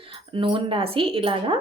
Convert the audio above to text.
నూనె రాసి ఇలాగా.